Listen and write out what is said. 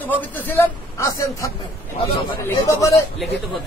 পবিত্র ছিলেন, আছেন, থাকবেন। এই ব্যাপারে।